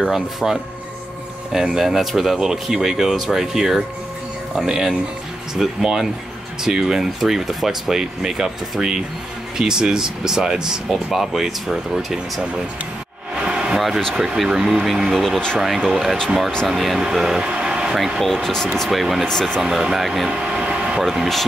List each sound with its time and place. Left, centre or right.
0.1 s speech: centre
13.4 s a sound: centre
13.7 s speech: centre
19.2 s speech: centre
19.6 s speech: centre
20.2 s air conditioning: centre
21.0 s speech: centre